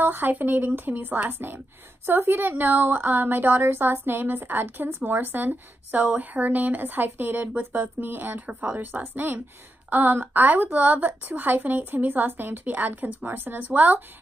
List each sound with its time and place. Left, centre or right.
0.0 s a woman's voice: right